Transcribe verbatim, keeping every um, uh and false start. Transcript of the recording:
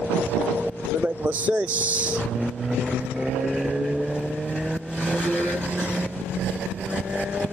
Tudo bem com vocês?